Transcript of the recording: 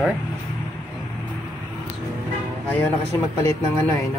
So, ayaw na kasi magpalit ng ano eh,